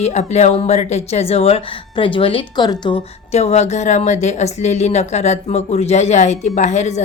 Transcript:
आपल्या उंबरठ्याच्या जवळ प्रज्वलित करतो तेव्हा घरामध्ये असलेली नकारात्मक ऊर्जा जी आहे ती बाहेर जाते.